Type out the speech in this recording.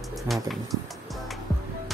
Okay.